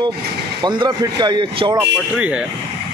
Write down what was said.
15 feet का ये चौड़ा पटरी है।